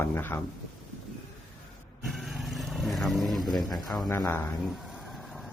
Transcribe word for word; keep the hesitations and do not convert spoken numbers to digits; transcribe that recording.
นะครับ นี่ครับนี่บริเวณทางเข้าหน้าร้าน